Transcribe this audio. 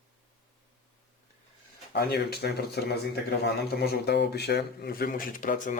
A nie wiem, czy ten procesor ma zintegrowaną, to może udałoby się wymusić pracę.